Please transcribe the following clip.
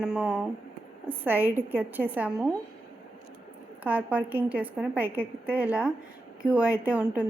మనము సైడ్కి వచ్చేసాము. కార్ పార్కింగ్ చేసుకొని పైకి ఎక్కితే ఇలా క్యూ అయితే ఉంటుంది.